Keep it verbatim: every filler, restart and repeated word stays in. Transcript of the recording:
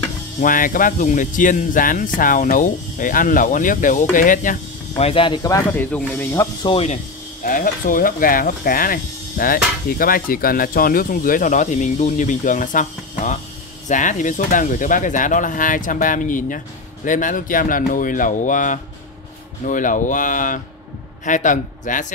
Ngoài các bác dùng để chiên, rán, xào, nấu, để ăn lẩu ăn liếc đều ok hết nhá. Ngoài ra thì các bác có thể dùng để mình hấp xôi này. Đấy, hấp xôi, hấp gà, hấp cá này. Đấy, thì các bác chỉ cần là cho nước xuống dưới, sau đó thì mình đun như bình thường là xong. Đó. Giá thì bên shop đang gửi tới bác cái giá đó là hai trăm ba mươi nghìn nhá. Lên mã giúp cho em là nồi lẩu nồi lẩu hai tầng, giá sẽ